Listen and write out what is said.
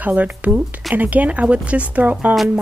Colored boot. And again, I would just throw on